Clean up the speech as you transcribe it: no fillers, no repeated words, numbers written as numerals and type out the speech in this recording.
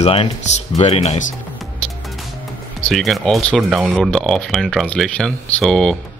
Designed, it's very nice. So you can also download the offline translation. So